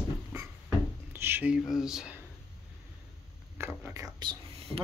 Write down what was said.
Shavers, couple of cups.